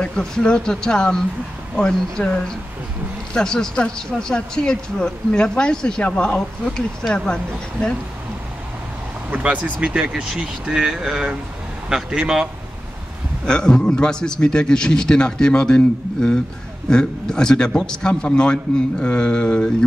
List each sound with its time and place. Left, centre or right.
0.0 s speech: centre
9.3 s speech: right
13.5 s speech: centre